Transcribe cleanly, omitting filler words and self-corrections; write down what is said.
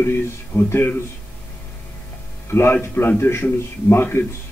Hotels, large plantations, markets.